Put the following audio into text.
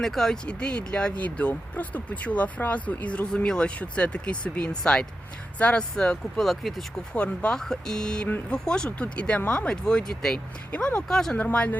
Виникають ідеї для відео. Просто почула фразу і зрозуміла, що це такий собі інсайт. Зараз купила квіточку в Хорнбах і виходжу, тут іде мама і двоє дітей. І мама каже нормальною.